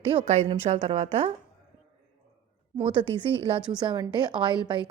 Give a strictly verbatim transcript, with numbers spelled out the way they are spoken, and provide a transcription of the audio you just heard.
ఒక ఐదు నిమిషాల తర్వాత మూత తీసి ఇలా చూసామంటే ఆయిల్ పైకి.